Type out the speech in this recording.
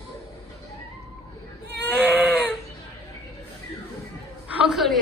好可怜。